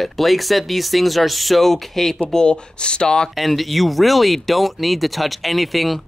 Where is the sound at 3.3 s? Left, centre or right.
Centre.